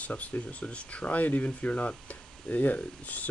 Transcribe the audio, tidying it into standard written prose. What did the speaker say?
Substitution. So just try it even if you're not, yeah.